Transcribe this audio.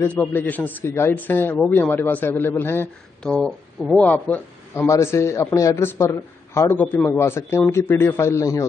Publications की guides हैं वो भी हमारे पास अवेलेबल हैं, तो वो आप हमारे से अपने एड्रेस पर हार्ड कॉपी मंगवा सकते हैं, उनकी PDF file नहीं होती।